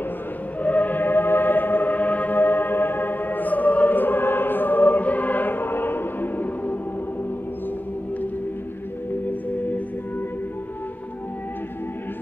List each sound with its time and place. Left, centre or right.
0.6 s music: left